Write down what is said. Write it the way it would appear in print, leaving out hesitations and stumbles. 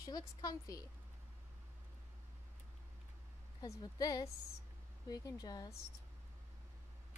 She looks comfy. Because with this, we can just